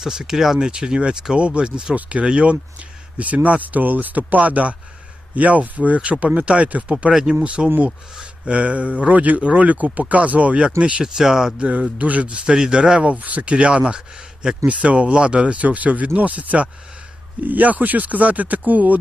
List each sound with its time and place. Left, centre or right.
0.0 s speech: centre
7.1 s speech: centre
7.4 s speech: right
11.0 s speech: centre
11.8 s speech: right
12.5 s speech: centre
13.1 s speech: right